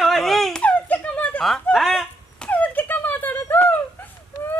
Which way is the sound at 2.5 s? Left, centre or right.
Left.